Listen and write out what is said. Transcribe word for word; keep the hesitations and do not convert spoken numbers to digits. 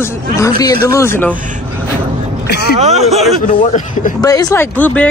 Being delusional. But it's like blueberry.